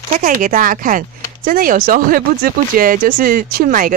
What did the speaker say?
拆开给大家看，真的有时候会不知不觉就是去买个。